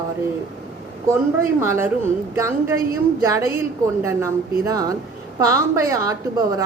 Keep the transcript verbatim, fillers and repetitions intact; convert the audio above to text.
கொன்றை மலரும் கங்கையும் ஜடையில் கொண்ட நம் பிரான் பாம்பை ஆட்டுபவராக.